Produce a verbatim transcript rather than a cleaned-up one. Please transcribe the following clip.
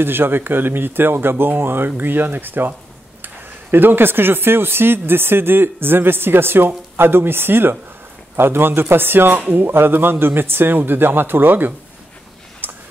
Déjà avec les militaires au Gabon, Guyane, et cetera. Et donc, qu'est-ce que je fais aussi? Des, des investigations à domicile, à la demande de patients ou à la demande de médecins ou de dermatologues.